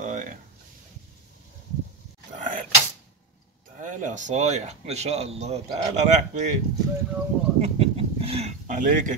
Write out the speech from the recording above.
صايع. تعال تعال يا صايع، ما شاء الله، تعال، رايح فين؟ عليك.